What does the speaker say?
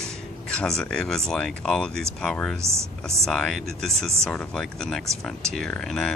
Because it was like, all of these powers aside, this is sort of like the next frontier, and I